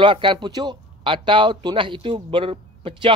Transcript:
Keluarkan pucuk atau tunas itu berpecah.